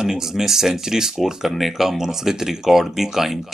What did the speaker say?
Innings में century score करने का मुनफरिद रिकॉर्ड भी कायम।